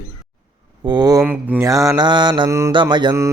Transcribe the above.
ఓం జ్ఞానానందమయం.